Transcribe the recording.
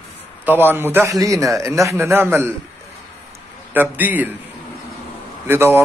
طبعا متاح لينا ان إحنا نعمل تبديل لدوران.